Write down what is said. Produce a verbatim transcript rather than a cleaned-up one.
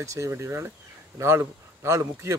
செய்ய வேண்டிய வேலை நாலு நாலு முக்கிய.